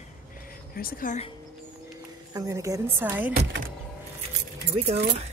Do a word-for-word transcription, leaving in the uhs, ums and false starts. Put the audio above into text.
There's the car. I'm gonna get inside. Here we go.